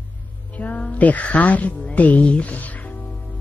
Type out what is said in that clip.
Dejarte ir.